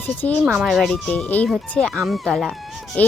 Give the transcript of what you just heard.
এসেছি মামার বাড়িতে। এই হচ্ছে আমতলা। এই।